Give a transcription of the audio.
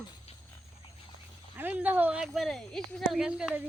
আমি দেখো একবারে স্পেশাল গাছ কেটে।